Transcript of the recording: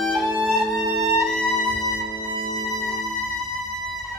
(no speech)